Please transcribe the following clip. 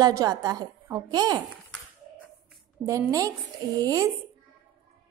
जाता है। Okay, then next is.